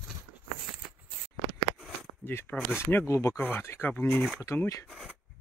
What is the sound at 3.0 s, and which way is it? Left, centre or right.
Speech, left.